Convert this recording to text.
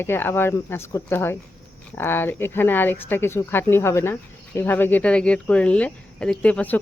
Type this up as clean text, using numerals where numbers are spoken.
আবার ম্যাশ করতে হয়। আর এখানে আর এক্সট্রা কিছু খাটনি হবে না, এভাবে গ্রেটারে গ্রেট করে নিলে দেখতেই পাচ্ছ।